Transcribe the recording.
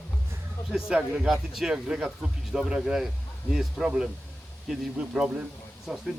Wszyscy agregaty, dzisiaj agregat kupić, dobry agregat, nie jest problem. Kiedyś był problem, co z tym.